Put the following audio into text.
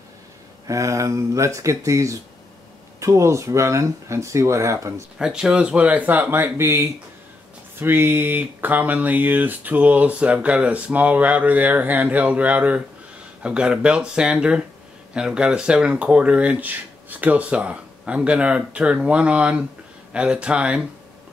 And let's get these tools running and see what happens. I chose what I thought might be three commonly used tools. I've got a small router there, handheld router. I've got a belt sander, and I've got a 7¼ inch Skilsaw. I'm gonna turn one on at a time.